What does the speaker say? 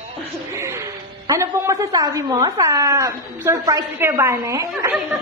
Ano pong masasabi mo sa surprise ni Kuya Bane?